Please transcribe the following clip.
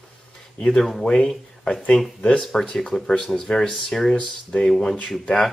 Either way, I think this particular person is very serious. They want you back.